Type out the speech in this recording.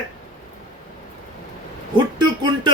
ಹುಟ್ಟು ಕುಂಟು.